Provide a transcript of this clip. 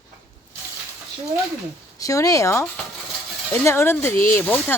시원하지 뭐. 시원해요. 옛날 어른들이 목욕탕.